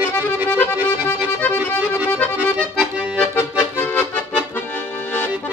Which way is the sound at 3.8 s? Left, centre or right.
Left.